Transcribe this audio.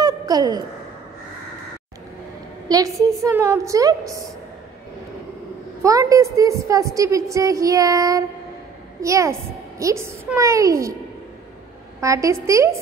Circle. Let's see some objects. What is this first picture here? Yes, it's smiley. What is this?